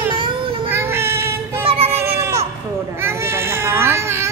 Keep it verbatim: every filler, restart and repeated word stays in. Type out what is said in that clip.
Tuh, darahnya banyak kan?